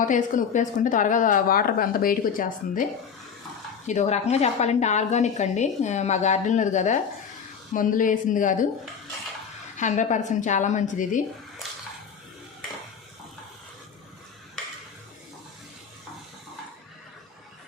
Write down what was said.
మూత వేసుకుని ఉప్పు వేసుకుంటే త్వరగా వాటర్ అంతా బయటకు వచ్చేస్తుంది. ఇది ఒక రకంగా చెప్పాలంటే ఆర్గానిక్ అండి. మా గార్డెన్లో కదా, మందులు వేసింది కాదు. 100% చాలా మంచిది ఇది.